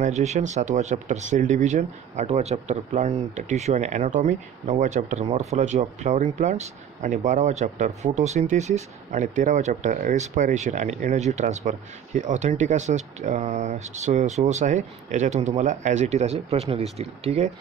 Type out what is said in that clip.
Organisation, सातवा chapter sale division, आठवा chapter plant tissue आणि ॲनाटॉमी, नववा chapter morphology of flowering plants आणि 12वा चॅप्टर फोटोसिंथेसिस आणि 13वा चॅप्टर रेस्पायरेशन आणि एनर्जी ट्रान्सफर. हे ऑथेंटिक असं सोर्स आहे. याच्यातून तुम्हाला as it is असे प्रश्न दिसतील. ठीक आहे.